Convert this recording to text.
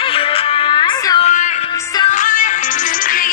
So what, so what?